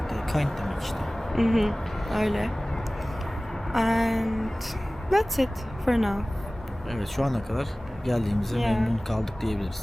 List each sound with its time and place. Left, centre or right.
0.1 s speech: centre
3.7 s speech: centre